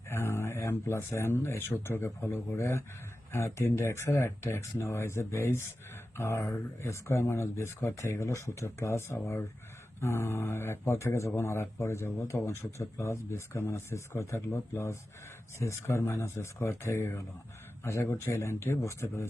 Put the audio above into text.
M plus N এই সূত্রকে follow করে তিনটে এক্সের একটা এক্স নেওয়া হয়েছে বেস, আর square minus B square থেকে গেল সূত্র প্লাস। আবার এক পর থেকে যখন আর এক পরে যাবো, তখন সূত্র plus b square minus c square থাকলো, plus c square minus square থেকে গেল। আশা করছি এই লাইনটি বুঝতে পেরেছি।